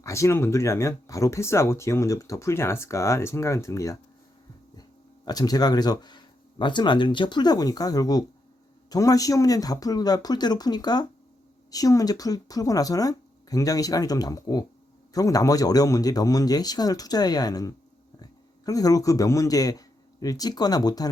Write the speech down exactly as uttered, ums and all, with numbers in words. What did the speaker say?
아시는 분들이라면 바로 패스하고 뒤에 문제부터 풀지 않았을까 생각은 듭니다. 아 참, 제가 그래서 말씀을 안 드렸는데 제가 풀다 보니까 결국 정말 쉬운 문제는 다 풀다 풀 대로 푸니까 쉬운 문제 풀, 풀고 나서는 굉장히 시간이 좀 남고 결국 나머지 어려운 문제 몇 문제에 시간을 투자해야 하는, 그러니까 결국 그 몇 문제를 찍거나 못하는.